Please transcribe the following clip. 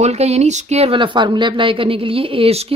Whole का यानी square वाला फार्मूला अप्लाई करने के लिए ए स्क्वायर।